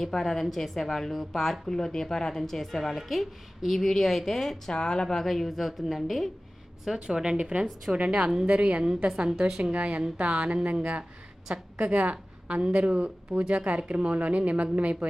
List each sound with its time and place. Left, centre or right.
0.0 s a woman's voice: centre
4.7 s a woman's voice: left
5.0 s a woman's voice: centre
6.8 s a woman's voice: centre
7.3 s a woman's voice: right
9.7 s a woman's voice: right